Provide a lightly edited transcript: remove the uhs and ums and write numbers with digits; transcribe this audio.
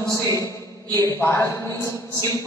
છે એ ભારતની શિલ્પ.